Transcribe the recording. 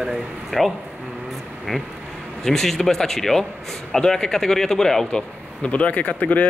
Jo? Takže myslíš, že to bude stačit, jo? A do jaké kategorie to bude auto? Nebo do jaké kategorie?